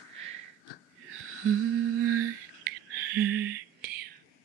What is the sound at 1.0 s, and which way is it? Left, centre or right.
Humming, right.